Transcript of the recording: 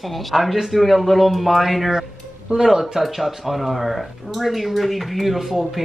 Finished. I'm just doing a little minor little touch-ups on our really, really beautiful.